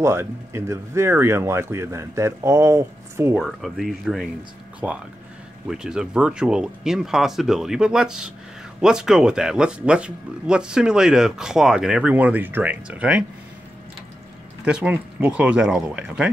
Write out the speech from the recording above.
Flood in the very unlikely event that all four of these drains clog, which is a virtual impossibility, but let's go with that. Let's simulate a clog in every one of these drains, okay? This one, we'll close that all the way, okay?